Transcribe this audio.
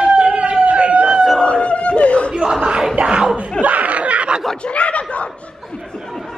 You are mine now! Ramagoch, Ramagoch!